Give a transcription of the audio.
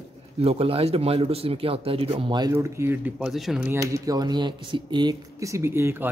Localised amyloidosis में क्या होता है, जो अमाइलॉइड की डिपोजिशन होनी है ये क्या होनी है, किसी भी एक।